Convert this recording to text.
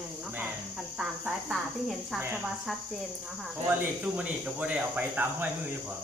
เนาะค่ะ แม่น คันตามสายตาที่เห็นชัด แม่น เพราะว่าชัดเจนเนาะค่ะ เพราะว่าเลขซุมื้อนี้ก็บ่ได้เอาไปตามห้อยมือเจ้าของ